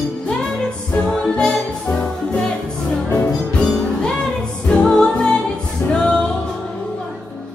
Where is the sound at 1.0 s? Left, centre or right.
Centre.